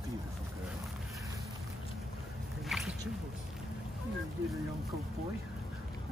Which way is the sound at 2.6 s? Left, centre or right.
Centre.